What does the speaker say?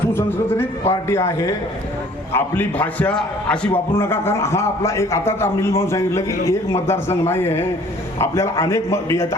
सुसंस्कृत पार्टी आहे. आपली भाषा अशी वापरू नका, कारण हा आपला एक, आताच मिलिंद भाऊ सांगितलं की एक मतदारसंघ नाही आहे, आपल्याला अनेक.